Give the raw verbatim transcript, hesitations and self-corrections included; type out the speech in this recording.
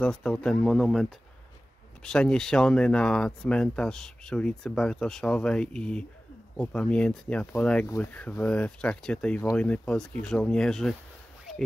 Został ten monument przeniesiony na cmentarz przy ulicy Bartoszowej i upamiętnia poległych w, w trakcie tej wojny polskich żołnierzy.